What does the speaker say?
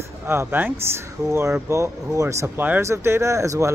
banks who are suppliers of data as well.